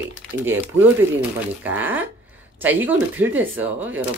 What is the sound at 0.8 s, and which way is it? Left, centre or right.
Speech, centre.